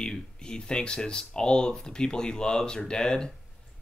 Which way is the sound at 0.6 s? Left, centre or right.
Centre.